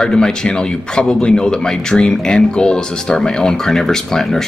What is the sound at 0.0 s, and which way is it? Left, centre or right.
Speech, centre.